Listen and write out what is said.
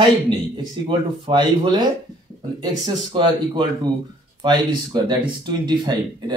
5 নেই, x equal to 5 হলে x square equal to 5 square, that is 25। এটা।